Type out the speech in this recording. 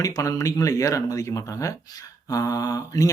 12 மணிக்கு மேலே ஏற அனுமதிக்க மாட்டாங்க. நீங்கள்.